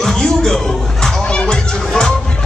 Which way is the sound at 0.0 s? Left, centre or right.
Centre.